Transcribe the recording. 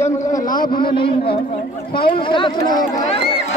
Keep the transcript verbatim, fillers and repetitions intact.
अंक का लाभ उन्हें नहीं हुआ, फाउल से बचना होगा।